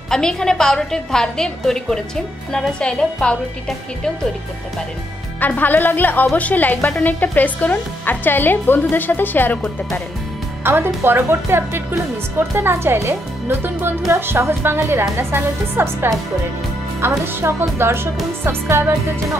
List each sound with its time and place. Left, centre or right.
0.1 s a woman's voice: centre
5.6 s speech: left
10.6 s speech: right
13.7 s speech: right